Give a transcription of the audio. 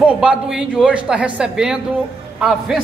Bom, o Bar do Índio hoje está recebendo a